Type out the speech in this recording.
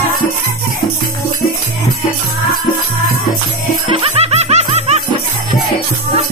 (no speech)